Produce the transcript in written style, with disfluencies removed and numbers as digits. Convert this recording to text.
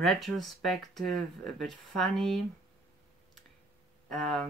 Retrospective, a bit funny.